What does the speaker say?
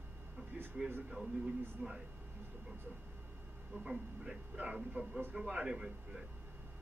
Английского языка, он его не знает на 100%. Ну там, блядь, да, он там разговаривает, блядь.